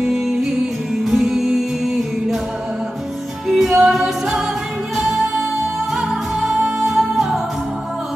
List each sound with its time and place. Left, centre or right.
0.0 s music: centre
3.4 s music: centre